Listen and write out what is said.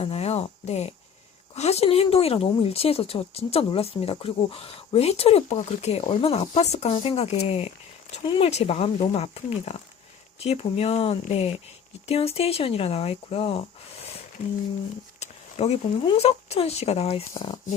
네. 하시는 행동이랑 너무 일치해서 저 진짜 놀랐습니다. 그리고 왜 해철이 오빠가 그렇게 얼마나 아팠을까 하는 생각에 정말 제 마음이 너무 아픕니다. 뒤에 보면 네, 이태원 스테이션이라 나와 있고요. 여기 보면 홍석천 씨가 나와 있어요. 네.